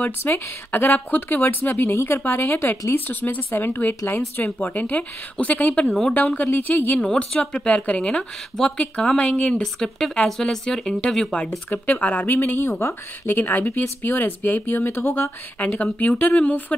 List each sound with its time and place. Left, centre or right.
0.0 s speech: left
5.9 s a woman's voice: centre
6.4 s speech: left
7.1 s speech: centre
11.7 s speech: left
12.5 s speech: left
13.3 s speech: left
15.6 s speech: left